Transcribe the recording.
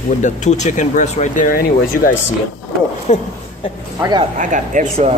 With the 2 chicken breasts right there. Anyways, you guys see it. I got extra.